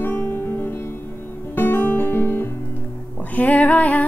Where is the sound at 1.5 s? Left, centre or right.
Left.